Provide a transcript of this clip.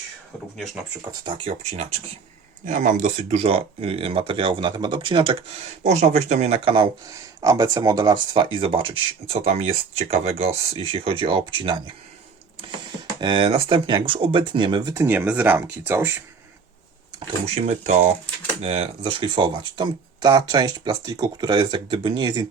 Również na przykład takie obcinaczki. Ja mam dosyć dużo materiałów na temat obcinaczek. Można wejść do mnie na kanał ABC Modelarstwa i zobaczyć, co tam jest ciekawego, jeśli chodzi o obcinanie. Następnie, jak już obetniemy, wytniemy z ramki coś, to musimy to zaszlifować. Ta część plastiku, która jest jak gdyby nie jest.